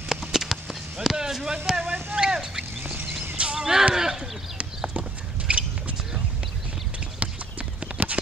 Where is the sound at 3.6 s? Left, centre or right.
Centre.